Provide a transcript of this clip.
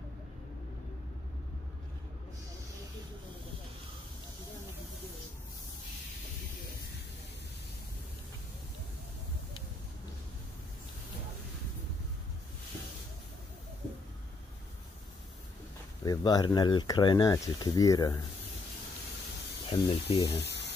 الظاهر ان الكرينات الكبيرة تحمل فيها.